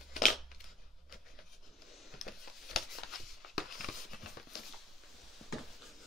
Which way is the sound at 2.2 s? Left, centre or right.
Left.